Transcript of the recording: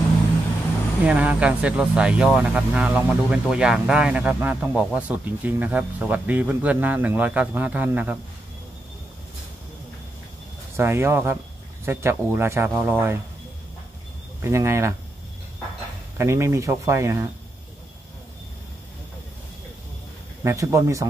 เนี่ยนะฮะการเซ็ตรถสายย่อนะครับนะฮะลองมาดูเป็นตัวอย่างได้นะครับนะต้องบอกว่าสุดจริงๆนะครับ สวัสดีเพื่อนๆนะ195 ท่านนะครับ สายย่อครับเซ็ตจากอู่ราชาเพลาลอย เป็นยังไงล่ะ คันนี้ไม่มีโชคไฟนะฮะ แม็กชุดบนมี2